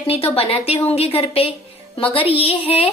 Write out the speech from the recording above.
चटनी तो बनाते होंगे घर पे, मगर ये है।